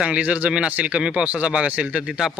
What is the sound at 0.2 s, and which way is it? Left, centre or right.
A man's voice, right.